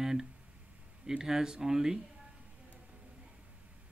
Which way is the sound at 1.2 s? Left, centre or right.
Centre.